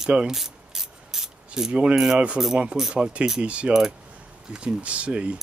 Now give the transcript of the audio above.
Going. So if you want to know for the 1.5 TDCi, you can see.